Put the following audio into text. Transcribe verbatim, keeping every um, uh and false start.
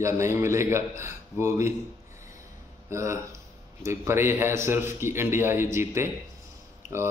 या नहीं मिलेगा, वो भी परे है सिर्फ कि इंडिया ही जीते।